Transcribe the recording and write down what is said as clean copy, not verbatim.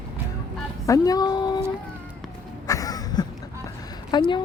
안녕. 안녕.